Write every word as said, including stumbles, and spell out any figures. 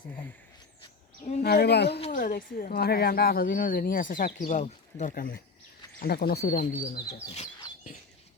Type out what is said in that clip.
আরে বা, তোমার আমরা এতদিনও জেনে আছে সাক্ষী বাবু, দরকার নেই, আমরা কোনো সুরান দিও না যাতে।